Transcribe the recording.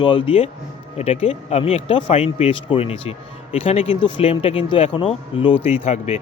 জল দিয়ে এটাকে আমি একটা ফাইন পেস্ট করে নিয়েছি। এখানে কিন্তু ফ্লেমটা কিন্তু এখনও লোতেই থাকবে।